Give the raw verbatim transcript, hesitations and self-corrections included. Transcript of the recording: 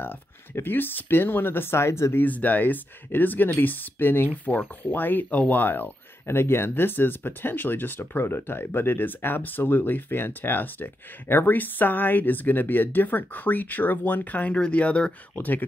If you spin one of the sides of these dice, it is gonna be spinning for quite a while. And again, this is potentially just a prototype, but it is absolutely fantastic. Every side is gonna be a different creature of one kind or the other. We'll take a